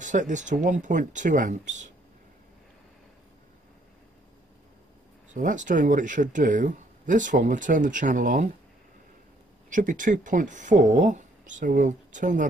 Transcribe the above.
Set this to 1.2 amps. So that's doing what it should do. This one will turn the channel on. Should be 2.4, so we'll turn that